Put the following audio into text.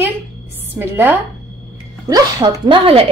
بسم الله. ورح أحط معلقة.